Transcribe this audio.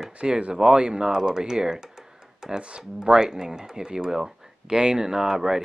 See, here's a volume knob over here. That's brightening, if you will. Gain knob right